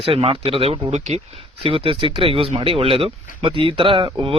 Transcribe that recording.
Message ಮಾಡ್ತೀರಾ, ದಯವಿಟ್ಟು ಹುಡುಕಿ, ಸಿಗುತ್ತೆ. ಸಿಕ್ಕರೆ ಯೂಸ್ ಮಾಡಿ, ಒಳ್ಳೇದು. ಮತ್ತು ಈ ಥರ.